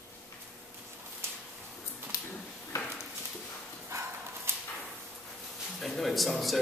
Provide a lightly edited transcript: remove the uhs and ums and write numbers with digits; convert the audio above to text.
I know it sounds